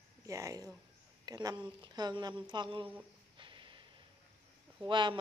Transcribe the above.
Dài luôn, cái hơn 5 phân luôn. Qua.